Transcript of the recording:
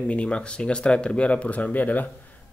minimax, sehingga striker B adalah perusahaan B adalah